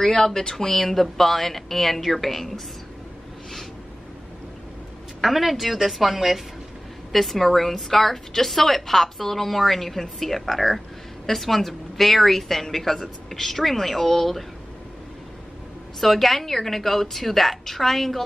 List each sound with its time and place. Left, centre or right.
0.0 s a woman's voice: centre
5.2 s a woman's voice: centre
16.0 s a woman's voice: centre